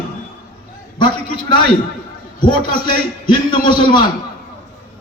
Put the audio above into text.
বাকি কিছু নাই। ভোট আসলেই হিন্দু মুসলমান।